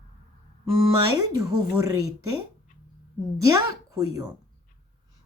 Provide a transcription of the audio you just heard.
Мають говорити "дякую".